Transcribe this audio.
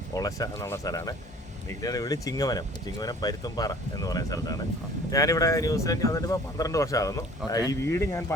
ഒളശ എന്നുള്ള സ്ഥലമാണ്. നിഖിലയുടെ വീട് ചിങ്ങവനം പരുത്തുംപാറ എന്ന് പറയുന്ന സ്ഥലത്താണ്. ഞാനിവിടെ ന്യൂസിലൻഡിൽ വന്നിട്ട് ഇപ്പോൾ 12 വർഷമാകുന്നു. ഈ വീട് ഞാൻ